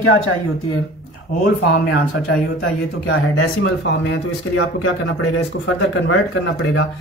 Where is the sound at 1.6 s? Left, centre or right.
Left.